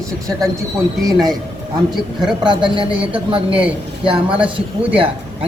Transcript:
शिक्षकांची कोणतीही नाही. आमची खरं प्राधान्याने एकच मागणी आहे की आम्हाला शिकवू द्या.